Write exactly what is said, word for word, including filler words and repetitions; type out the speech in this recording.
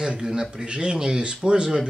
Энергию напряжения использовать.